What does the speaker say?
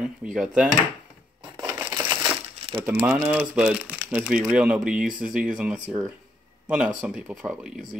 We got that. Got the monos, but let's be real, nobody uses these unless you're... Well, no, some people probably use